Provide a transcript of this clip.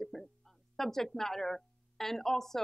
different subject matter, and also